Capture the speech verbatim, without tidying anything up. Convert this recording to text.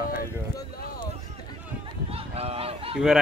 How you doing? Uh, You were.